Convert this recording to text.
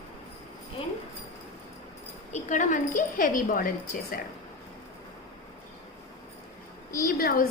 And ఇక్కడ మనకి heavy border ఇచ్చేసాడు. ఈ బ్లౌజ్.